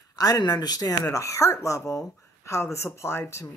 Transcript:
I didn't understand at a heart level how this applied to me.